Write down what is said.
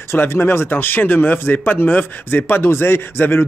Sur la vie de ma mère, vous êtes un chien de meuf, vous avez pas de meuf, vous avez pas d'oseille, vous avez le